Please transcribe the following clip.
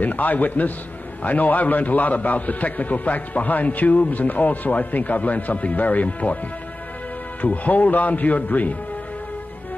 In Eyewitness. I know I've learned a lot about the technical facts behind tubes, and also I think I've learned something very important. To hold on to your dream.